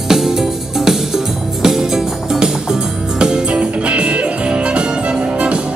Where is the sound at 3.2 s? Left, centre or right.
Right.